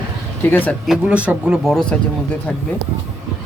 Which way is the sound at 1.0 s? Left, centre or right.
Right.